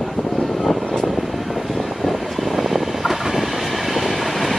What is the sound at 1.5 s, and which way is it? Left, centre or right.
Vehicle, centre.